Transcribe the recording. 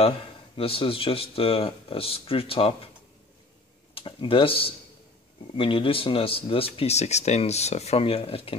This is just a screw top. This, when you loosen this, this piece extends, so from here it can